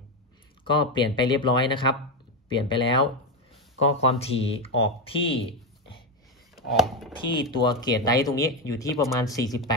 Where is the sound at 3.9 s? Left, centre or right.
Centre.